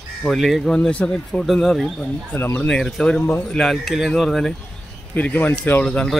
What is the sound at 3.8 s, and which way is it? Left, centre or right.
Speech, centre.